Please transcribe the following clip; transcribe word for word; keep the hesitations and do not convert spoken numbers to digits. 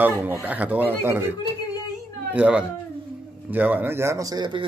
Como caja toda la tarde. Te juro que vi ahí, no. Ya vale. Ya bueno, ya no sé, ya.